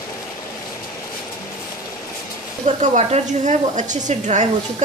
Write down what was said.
Sugar का water जो है वो अच्छे से ड्राई हो चुका।